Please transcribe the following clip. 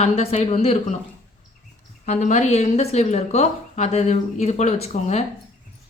அந்த சைடு வந்து இருக்கணும். அந்த மாதிரி எந்த ஸ்லீவில் இருக்கோ அதை இது போல் வச்சுக்கோங்க.